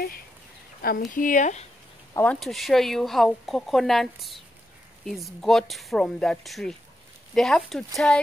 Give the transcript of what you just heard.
I'm here. I want to show you how coconut is got from the tree. They have to tie.